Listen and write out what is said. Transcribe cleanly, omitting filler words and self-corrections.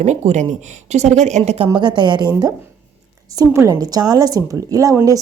కూరని. చూసారు కదా ఎంత కమ్మగా తయారైందో. సింపుల్ అండి, చాలా సింపుల్. ఇలా వండేసి.